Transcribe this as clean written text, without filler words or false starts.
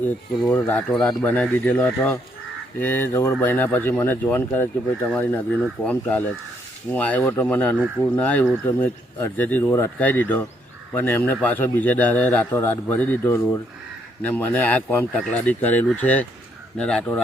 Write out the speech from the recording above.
એક રોડ રાતોરાત બનાવી દીધેલો હતો. એ રોડ બન્યા પછી મને જોન કરે કે ભાઈ, તમારી નગરીનું કામ ચાલે છે. હું આવ્યો તો મને અનુકૂળ ના આવ્યું તો મેં અડધેથી રોડ અટકાવી દીધો, પણ એમને પાછો બીજે દાડે રાતોરાત ભરી દીધો રોડ ને મને આ કામ તકલાદી કરેલું છે ને રાતોરાત.